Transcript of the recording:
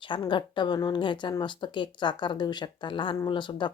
छान घट्ट बनवून घ्यायचा आणि मस्त केकचा आकार देऊ शकता. लहान मुलंसुद्धा.